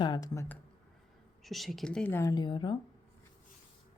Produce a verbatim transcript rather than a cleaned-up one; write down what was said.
Bakın. Şu şekilde ilerliyorum.